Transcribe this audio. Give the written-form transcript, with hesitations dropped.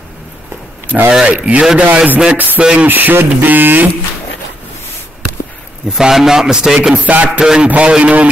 All right, your guys' next thing should be, if I'm not mistaken, factoring polynomials.